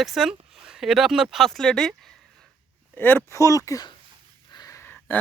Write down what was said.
দেখছেন, এটা আপনার ফার্স্ট লেডি, এর ফুল।